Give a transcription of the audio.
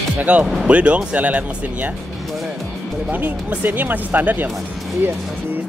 Mas Michael, boleh dong saya lihat mesinnya? Boleh dong, boleh banget. Ini mesinnya masih standar ya, Mas? Iya, masih.